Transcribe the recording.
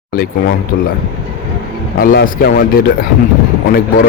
আলাইকুম রহমতুল্লাহ। আল্লাহ আজকে আমাদের অনেক বড়।